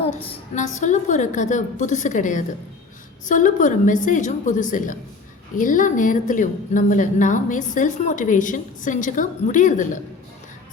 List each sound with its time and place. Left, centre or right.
0.0 s a woman's voice: left